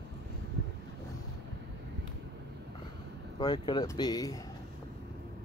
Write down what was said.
Where could it be?